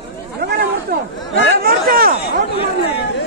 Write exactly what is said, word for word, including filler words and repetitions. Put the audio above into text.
अरे मोर्चा।